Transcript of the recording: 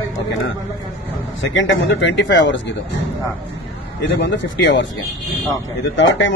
ಓಕೆನಾ? Second time ಬಂದು 25 ಅವರ್ಸ್ಗೆ ಇದು. ಇದು ಬಂದು 50 ಅವರ್ಸ್ಗೆ. ಇದು ಥರ್ಡ್ ಟೈಮ್.